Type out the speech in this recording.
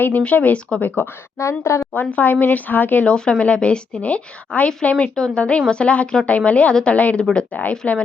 5 ನಿಮಿಷ ಬೇಯಿಸ್ಕೋಬೇಕು. ನಂತರ ಒಂದು 5 ಮಿನಿಟ್ಸ್ ಹಾಗೆ ಲೋ ಫ್ಲೇಮಲ್ಲೇ ಬೇಯಿಸ್ತೀನಿ. ಹೈ ಫ್ಲೇಮ್ ಇಟ್ಟು ಅಂತಂದರೆ ಈ ಮಸಾಲೆ ಹಾಕಿರೋ ಟೈಮಲ್ಲಿ ಅದು ತಳ ಹಿಡಿದು ಬಿಡುತ್ತೆ. ಹೈ ಫ್ಲೇಮಲ್ಲಿ.